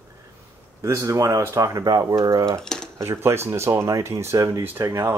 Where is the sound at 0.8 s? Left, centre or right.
Right.